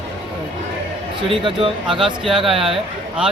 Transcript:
सीढ़ी का जो आगाज़ किया गया है आज।